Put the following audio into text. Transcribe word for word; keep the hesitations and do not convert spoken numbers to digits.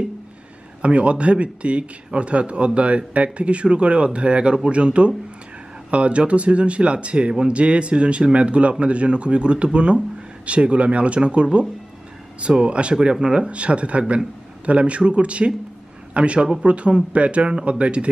আমি অধ্যায়ভিত্তিক, অর্থাৎ অধ্যায় এক থেকে শুরু করে অধ্যায় এগারো পর্যন্ত যত সৃজনশীল আছে এবং যে সৃজনশীল ম্যাথগুলো আপনাদের জন্য খুবই গুরুত্বপূর্ণ সেগুলো আমি আলোচনা করব। সো আশা করি আপনারা সাথে থাকবেন। তাহলে আমি শুরু করছি। আমি সর্বপ্রথম প্যাটার্ন অধ্যায়টি থেকে।